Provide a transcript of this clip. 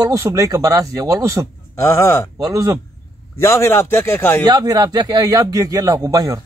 Wal usub leyka baraasiya wal usub. Aha. Wal usub. Yaab hiraabtee ka ekaayo. Yaab hiraabtee ka yaab geek yalla ku bahyor.